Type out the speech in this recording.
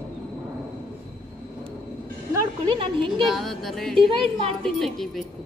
ನೋಡ್ಕೊಳ್ಳಿ, ನಾನು ಹೆಂಗೆ ಡಿವೈಡ್ ಮಾಡ್ತೀನಿ. ತೆಗಿಬೇಕು.